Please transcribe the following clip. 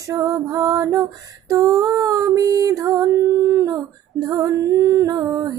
শোভন, তুমি ধন্য ধন্য।